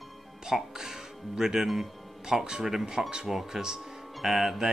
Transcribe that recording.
Pox-ridden poxwalkers.